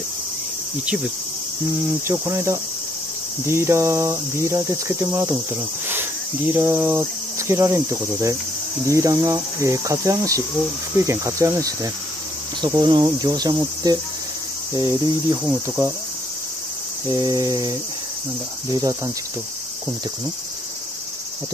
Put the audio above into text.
一部、一応この間、ディーラーで付けてもらおうと思ったら、ディーラー付けられんってことで、ディーラーが、勝山市、福井県勝山市で、そこの業者持って、LED ホームとか、なんだ、レーダー探知機とコムテクの、あと